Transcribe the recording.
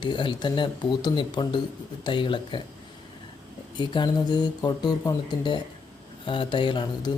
അതിൽ തന്നെ പൂത്ത് നിപ്പുണ്ട് തൈകളൊക്കെ. ഈ കാണുന്നത് കോട്ടൂർ കോണത്തിന്റെ തൈകളാണ്. ഇത്.